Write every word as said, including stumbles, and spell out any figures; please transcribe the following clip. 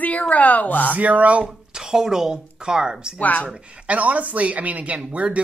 Zero. Zero total carbs in a Wow. serving. And honestly, I mean, again, we're doing